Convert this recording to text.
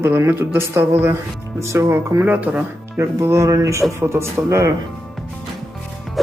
Ми тут доставили цього акумулятора. Як було раніше, фото вставляю.